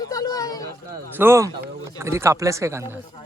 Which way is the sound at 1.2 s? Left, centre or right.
Centre.